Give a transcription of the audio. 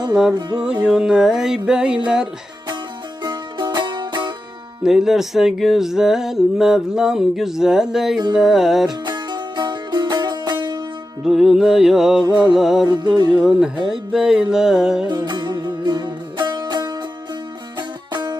Duyun ey beyler. Neylerse güzel Mevlam güzel eyler. Duyun ey ağalar, duyun hey beyler.